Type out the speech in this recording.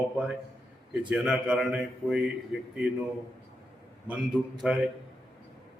અપાય કે જેના કારણે કોઈ વ્યક્તિનું મન દુઃખ થાય.